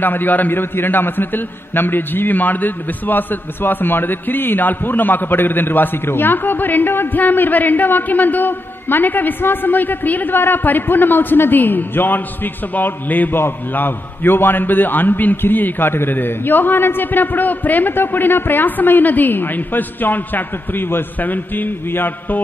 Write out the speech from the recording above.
அதிகாரம் 22ஆம் வசனத்தில் நம்முடைய ஜீவியமானது விசுவாசமானது கிரியையினால் பூர்ணமாக்கப்படுகிறது என்று வாசிக்கிறோம். యాకోబు 2వ అధ్యాయం 22వ వాక్యమందు మన యొక్క విశ్వాసము ఇక క్రియల ద్వారా పరిపూర్ణమవుచున్నది. John speaks about labor of love. யோவான் என்பது அன்பின் கிரியை காட்டுகிறது. యోహాను చెప్పినప్పుడు ప్రేమతో కూడిన ప్రయాసమై ఉన్నది. In 1 John chapter 3 verse 17 we are told.